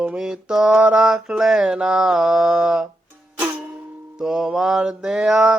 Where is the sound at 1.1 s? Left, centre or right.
Centre.